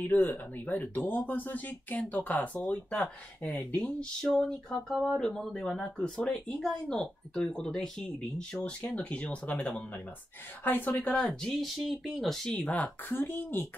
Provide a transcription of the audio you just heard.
いる、いわゆる動物実験とか、そういった、臨床に関わるものではなく、それ以外のということで、非臨床試験の基準を定めたものになります。はい、それから GCP の C は clinical。